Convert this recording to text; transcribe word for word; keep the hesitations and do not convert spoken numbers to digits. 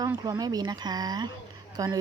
ช่องครัวแม่บีนะคะ ก่อนอื่น